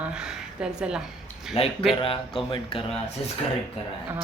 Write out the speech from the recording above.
तर चला. लाईक करा, कमेंट करा, सबस्क्राईब करा.